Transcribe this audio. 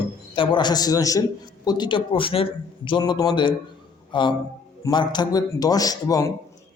তারপর আসা সৃজনশীল। প্রতিটা প্রশ্নের জন্য তোমাদের মার্ক থাকবে 10 এবং